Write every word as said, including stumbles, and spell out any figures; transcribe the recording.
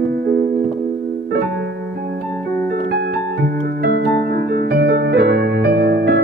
(no speech)